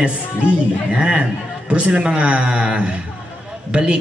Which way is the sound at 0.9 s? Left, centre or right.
Right.